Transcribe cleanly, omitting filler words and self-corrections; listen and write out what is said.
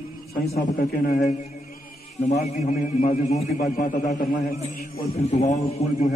साईं साहब का कहना है नमाज भी हमें नमाज ज़ोहर की बाद अदा करना है और फिर दुआ और कुल जो है।